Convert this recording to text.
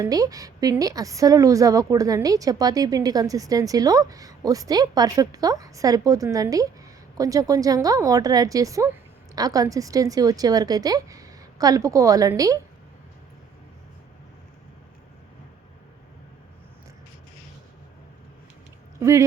పిండి అస్సలు లూజ్ అవ్వకూడదండి. చపాతీ పిండి కన్సిస్టెన్సీలో వస్తే పర్ఫెక్ట్గా సరిపోతుందండి. కొంచెం కొంచెంగా వాటర్ యాడ్ చేస్తూ ఆ కన్సిస్టెన్సీ వచ్చే వరకు అయితే కలుపుకోవాలండి. వీడియో.